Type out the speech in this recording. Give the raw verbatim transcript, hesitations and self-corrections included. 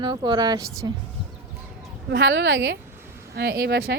করা আসছে, ভালো লাগে এই বাসায়।